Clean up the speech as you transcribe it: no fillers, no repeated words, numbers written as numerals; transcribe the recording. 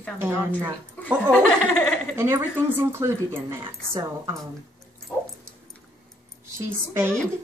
And, and everything's included in that. So, she's spayed.